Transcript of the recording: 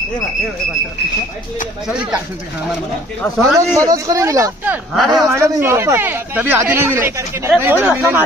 मनोज को नहीं मिला। हाँ, मैडम वापस। तभी आधे नहीं मिले।